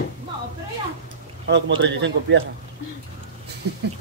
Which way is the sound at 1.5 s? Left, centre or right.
Right.